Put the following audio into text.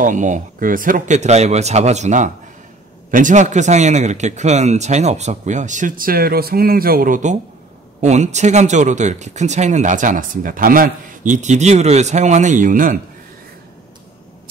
뭐 그 새롭게 드라이버를 잡아주나 벤치마크 상에는 그렇게 큰 차이는 없었고요. 실제로 성능적으로도 혹은 체감적으로도 이렇게 큰 차이는 나지 않았습니다. 다만 이 DDU를 사용하는 이유는